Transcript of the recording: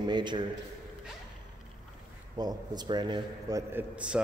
Major, well, it's brand new, but it's